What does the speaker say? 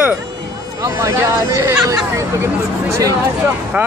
Oh my god. Really creepy. Look at the cheek. Huh?